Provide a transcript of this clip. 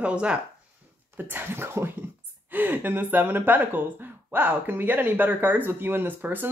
Hell is that? The Ten of Coins and the Seven of Pentacles. Wow, can we get any better cards with you and this person?